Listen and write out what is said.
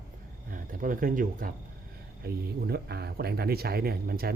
แต่ก็มันขึ้นอยู่กับ ไอ้อุณหแรงดันที่ใช้เนี่ยมันใช้